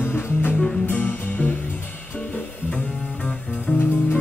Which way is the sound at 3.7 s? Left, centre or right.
Left.